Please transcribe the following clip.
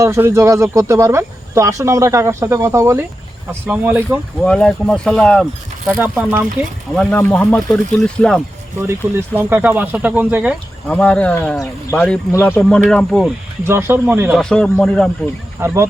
সরাসরি যোগাযোগ করতে পারবেন। তো আসুন আমরা কাকার সাথে কথা বলি। আসসালামু আলাইকুম। ওয়ালাইকুম আসসালাম। কাকা, আপনার নাম কি? আমার নাম মোহাম্মদ তরিকুল ইসলাম। তরিকুল ইসলাম কাকা, বাসাটা কোন জায়গায়? আমার বাড়ি মূলত মনিরামপুর, যশোর মনিরাম। যশোর মনিরামপুর। আর